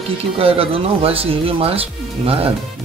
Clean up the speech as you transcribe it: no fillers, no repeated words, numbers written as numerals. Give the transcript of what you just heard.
Aqui que o carregador não vai servir mais, né?